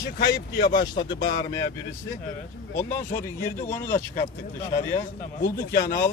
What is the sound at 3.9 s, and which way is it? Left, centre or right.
Speech, left.